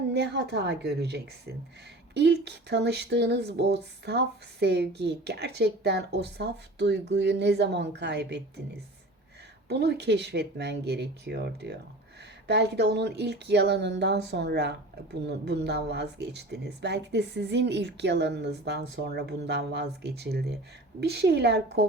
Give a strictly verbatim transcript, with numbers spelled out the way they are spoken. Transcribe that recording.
Ne hata göreceksin? İlk tanıştığınız o saf sevgi, gerçekten o saf duyguyu ne zaman kaybettiniz? Bunu keşfetmen gerekiyor diyor. Belki de onun ilk yalanından sonra bunu, bundan vazgeçtiniz. Belki de sizin ilk yalanınızdan sonra bundan vazgeçildi. Bir şeyler koptu.